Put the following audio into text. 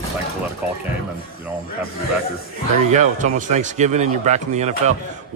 Thankful that a call came, and, you know, I'm happy to be back here. There you go. It's almost Thanksgiving, and you're back in the NFL.